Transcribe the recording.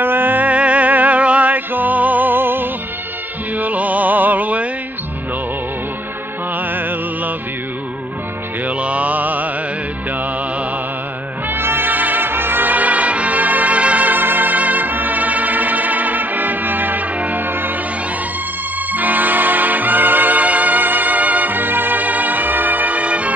Where'er I go, you'll always know I love you till I die.